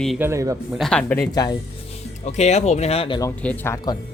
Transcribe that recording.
ก็เลยแบบเหมือนอ่านไปในใจ โอเคครับผมนะฮะ เดี๋ยวลอง test ชาร์จก่อน